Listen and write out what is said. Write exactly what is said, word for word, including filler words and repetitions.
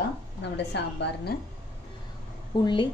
നമ്മുടെ സാമ്പാറിന് ഉള്ളി.